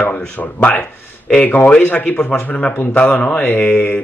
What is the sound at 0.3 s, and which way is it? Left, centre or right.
Mantra, left.